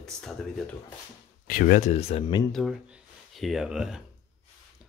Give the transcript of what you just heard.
Let's start the video tour. Here it is the main door. Here you have the